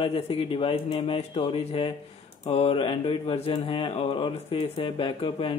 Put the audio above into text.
जैसे कि device name है, स्टोरेज है और एंड्रॉइड वर्जन है और ऑल स्पेस है, बैकअप।